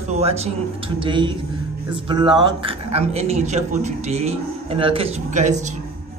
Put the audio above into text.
For watching today's vlog. I'm ending it here for today, and I'll catch you guys.